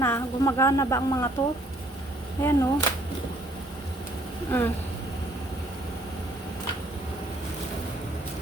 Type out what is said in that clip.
Gumagana ba ang mga to? Ayan oh.